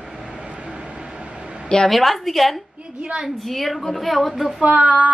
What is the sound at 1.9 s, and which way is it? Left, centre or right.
Speech, centre.